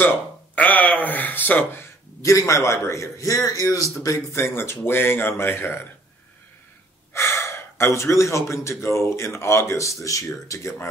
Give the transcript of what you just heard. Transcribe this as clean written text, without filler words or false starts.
So getting my library here. Here is the big thing that's weighing on my head. I was really hoping to go in August this year to get my